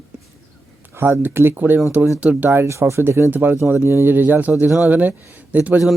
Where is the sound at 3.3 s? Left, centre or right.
Right.